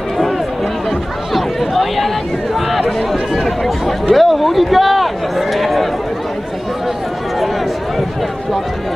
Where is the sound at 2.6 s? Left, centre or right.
Centre.